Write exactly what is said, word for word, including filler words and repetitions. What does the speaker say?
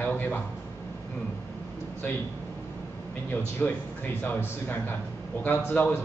还 OK 吧？嗯，所以您有机会可以稍微试看看。我刚刚知道为什么。